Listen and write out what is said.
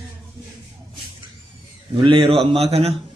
Nullee yeroo ammaa kana.